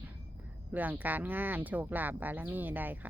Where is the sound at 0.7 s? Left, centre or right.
Centre.